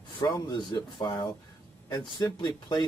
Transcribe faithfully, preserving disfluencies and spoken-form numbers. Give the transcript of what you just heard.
from the zip file and simply place